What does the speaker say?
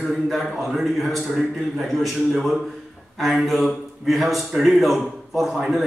Considering that already you have studied till graduation level and we have studied out for final.